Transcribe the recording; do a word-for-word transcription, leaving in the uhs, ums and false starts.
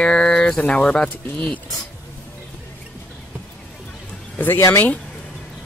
And now we're about to eat. Is it yummy?